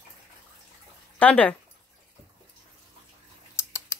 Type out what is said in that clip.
Thunder.